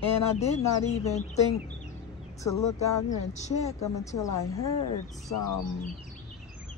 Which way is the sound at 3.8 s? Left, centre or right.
Centre.